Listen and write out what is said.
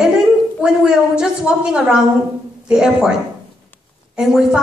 And then when we were just walking around the airport, and we found